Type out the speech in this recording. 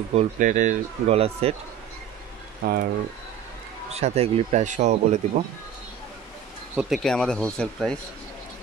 Gold প্লেটের গলার set, আর সাথে এগুলি প্রাইস সহ বলে দিব। প্রত্যেকটাই আমাদের হোলসেল প্রাইস।